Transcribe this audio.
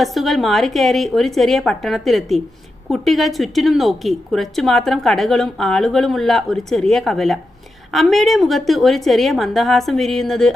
ബസ്സുകൾ മാറിക്കയറി ഒരു ചെറിയ പട്ടണത്തിലെത്തി. കുട്ടികൾ ചുറ്റിനും നോക്കി. കുറച്ചുമാത്രം കടകളും ആളുകളുമുള്ള ഒരു ചെറിയ കവല. അമ്മയുടെ മുഖത്ത് ഒരു ചെറിയ മന്ദഹാസം വിരിയുന്നത്.